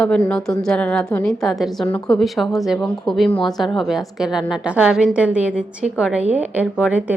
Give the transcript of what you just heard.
তবে নতুন যারা রাঁধুনি তাদের জন্য খুবই সহজ এবং খুবই মজার হবে আজকের রান্নাটা। সয়াবিন তেল দিয়ে দিচ্ছি কড়াইয়ে। এরপরে তেল।